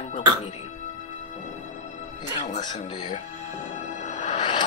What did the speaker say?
Will be meeting. You don't listen, do you?